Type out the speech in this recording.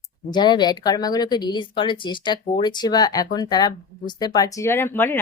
যারা bad কর্মাগুলোকে release করার চেষ্টা করেছে বা এখন তারা বুঝতে পারছে, যারা বলে।